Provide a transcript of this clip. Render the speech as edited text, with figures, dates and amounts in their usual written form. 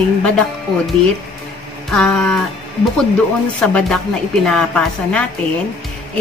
BADAC audit. Bukod doon sa BADAC na ipinapasa natin,